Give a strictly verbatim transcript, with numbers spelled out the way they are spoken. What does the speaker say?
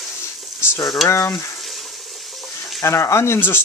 Stir it around. And our onions are